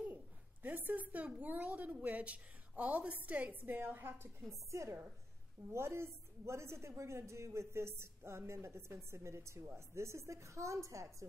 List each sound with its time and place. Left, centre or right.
0.0 s a sound: right
1.1 s a woman's voice: right
4.6 s a woman's voice: right